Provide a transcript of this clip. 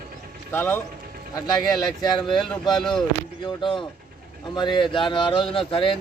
స్థలం, అట్లాగే 1,80,000 రూపాయలు ఇంటికి ఇవ్వటం, మరి దాని ఆ రోజున సరైన.